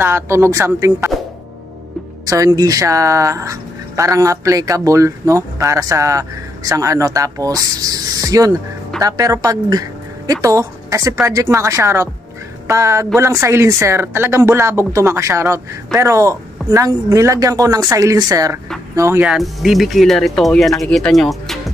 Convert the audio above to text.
Tunog something pa. So hindi siya parang applicable, no, para sa isang ano. Tapos yun. Pero pag ito, SC Project mga ka-shoutout, pag walang silencer, talagang bulabog to mga ka-shoutout. Pero nang nilagyan ko ng silencer, no, yan, DB killer ito, yan nakikita nyo.